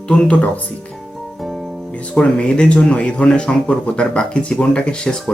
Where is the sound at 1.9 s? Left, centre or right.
Left.